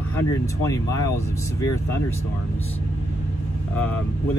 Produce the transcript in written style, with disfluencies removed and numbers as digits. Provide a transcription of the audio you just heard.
120 miles of severe thunderstorms with